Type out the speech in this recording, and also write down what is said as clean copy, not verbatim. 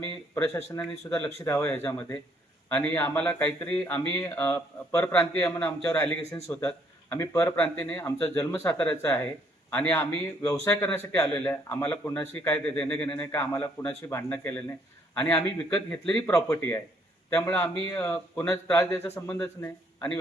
आम्ही प्रशासनाने सुद्धा लक्ष द्यावं ह्याच्यामध्ये आणि आम्हाला काहीतरी आम्ही परप्रांतीय म्हणून आमच्यावर ॲलिगेशन्स होतात. आम्ही परप्रांतीय, आमचा जन्म साताऱ्याचा आहे आणि आम्ही व्यवसाय करण्यासाठी आलेलो आहे. आम्हाला कोणाशी काय देणं घेणं नाही, का आम्हाला कोणाशी भांडणं केलं नाही आणि आम्ही विकत घेतलेली प्रॉपर्टी आहे, त्यामुळे आम्ही कोणाच त्रास द्यायचा संबंधच नाही आणि.